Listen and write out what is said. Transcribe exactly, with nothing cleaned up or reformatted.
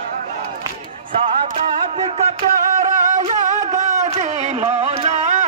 सादात का प्यारा या गाजी मौला।